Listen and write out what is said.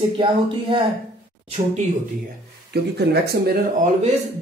क्या होती है? छोटी होती है, क्योंकि convex mirror always.